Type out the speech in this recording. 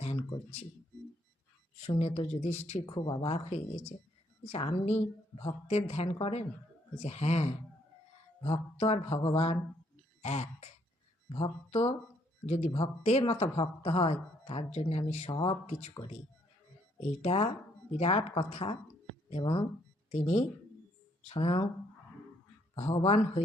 ধ্যান করছি। শুনে তো যুধিষ্ঠির খুব অবাক হয়ে গেছে। বলছে, আপনি ভক্তের ধ্যান করেন? বলছে, হ্যাঁ, ভক্ত আর ভগবান এক। ভক্ত যদি ভক্তের মতো ভক্ত হয়, তার জন্য আমি সব কিছু করি। এইটা বিরাট কথা। এবং তিনি স্বয়ং ভগবান হয়ে।